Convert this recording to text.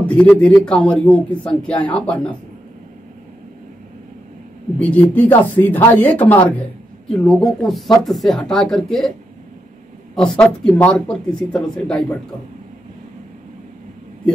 धीरे धीरे कांवरियों की संख्या यहां बढ़ना शुरू। बीजेपी का सीधा एक मार्ग है कि लोगों को सत्य से हटा करके असत्य के मार्ग पर किसी तरह से डाइवर्ट करो।